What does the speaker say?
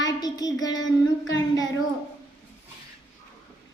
ಆಟಿಕೆಗಳನ್ನು ಕಂಡರು.